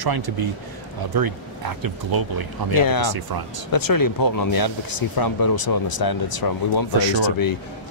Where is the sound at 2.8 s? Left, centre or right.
Left.